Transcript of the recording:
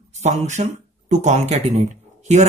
Function to concatenate. Here